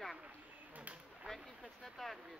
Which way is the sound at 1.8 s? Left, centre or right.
Centre.